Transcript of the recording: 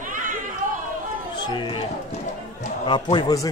Și apoi, văzând